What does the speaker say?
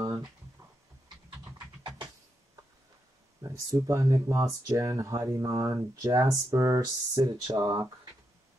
Super Nick Moss, Jen Hadiman, Jasper Sittichok.